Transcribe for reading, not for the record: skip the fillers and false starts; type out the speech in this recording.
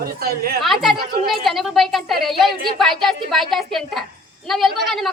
ಮಾತಾಡಿದ್ರೆ ಸುಮ್ಮನೆ ಜನಗಳು ಬೈಕಂತಾರೆ, ಅಯ್ಯೋ ಹುಡ್ಗಿ ಬಾಯ್ ಜಾಸ್ತಿ ಬಾಯ್ ಜಾಸ್ತಿ ಅಂತ. ನಾವ್ ಎಲ್ಗೋಗ ನಮ್ಮ.